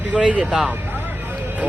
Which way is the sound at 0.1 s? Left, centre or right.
Centre.